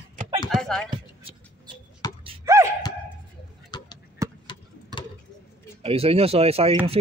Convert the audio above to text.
Ay, sayang. Ayun sa inyo, so sayang yung.